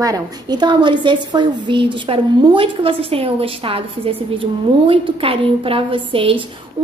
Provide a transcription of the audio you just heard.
Então, amores, esse foi o vídeo. Espero muito que vocês tenham gostado. Fiz esse vídeo muito carinho pra vocês.